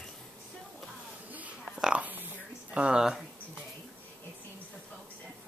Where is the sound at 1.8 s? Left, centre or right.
Centre.